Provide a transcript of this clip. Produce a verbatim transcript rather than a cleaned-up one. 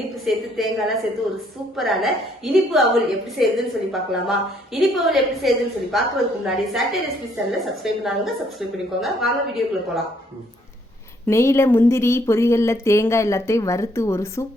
இனிப்பு சேர்த்து தேங்காய்லாம் சேர்த்து ஒரு சூப்பரான இனிப்பு அவல் எப்படி செய்யுதுன்னு சொல்லி பார்க்கலாமா? இனிப்பு அவல் எப்படி செய்யுதுன்னு சொல்லி பார்க்கறதுக்கு முன்னாடி சாட்டர்டே ரெசிபி சேனலை சப்ஸ்கிரைப் பண்ணாங்க, சப்ஸ்கிரைப் பண்ணிக்கோங்க. வாங்க வீடியோக்குள்ள போலாம். நெய்யில் முந்திரி, பொரிகல்ல தேங்காய் எல்லாத்தையும் வறுத்து ஒரு சூப்பர்.